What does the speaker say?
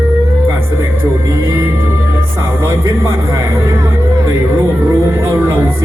การแสดงโชว์นี้ สาวน้อยเพชรบ้านแพงได้รวบรวมเอาเหล่าศิ